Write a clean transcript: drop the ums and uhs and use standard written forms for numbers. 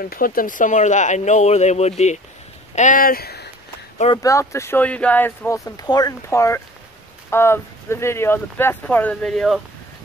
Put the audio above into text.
And put them somewhere that I know where they would be. And we're about to show you guys the most important part of the video, the best part of the video.